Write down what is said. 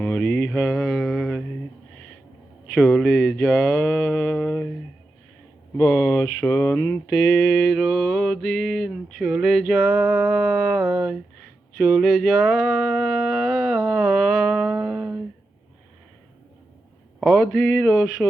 মরিহায় চলে যায় বসন্তের দিন, চলে যায়, চলে যায়। অধীর।